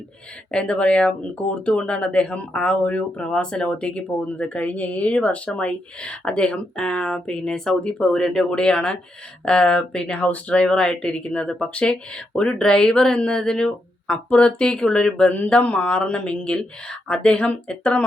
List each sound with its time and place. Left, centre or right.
0.5 s speech: centre